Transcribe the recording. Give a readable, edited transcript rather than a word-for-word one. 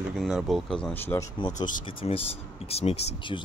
Günler, bol kazançlar. Motosikletimiz XMX.